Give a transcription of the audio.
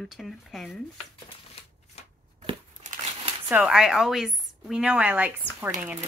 Newton pins. So we know I like supporting